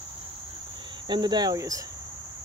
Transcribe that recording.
And the dahlias.